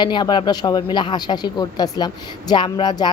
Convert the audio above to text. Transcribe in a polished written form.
নিয়ে আবার আমরা সবাই মিলে হাসাহাসি করতেছিলাম যে আমরা যার।